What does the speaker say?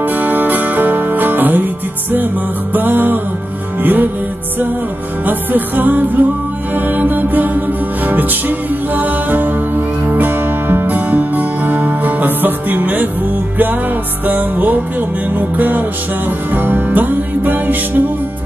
הייתי צמח בר, ילד זר, אף אחד לא ינגן את שיריי. הפכתי מבוגר, סתם רוקר מנוכר, שר ביי ביי שנות.